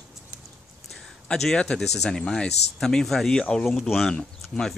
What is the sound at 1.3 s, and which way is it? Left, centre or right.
Speech, centre.